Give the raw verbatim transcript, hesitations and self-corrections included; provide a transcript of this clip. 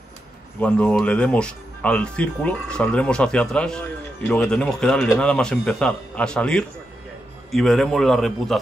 Cuando le demos al círculo saldremos hacia atrás y lo que tenemos que darle nada más empezar a salir y veremos la reputación.